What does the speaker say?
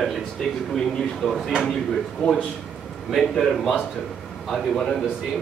Let's take the two English or three English words. Coach, mentor, master. Are they one and the same?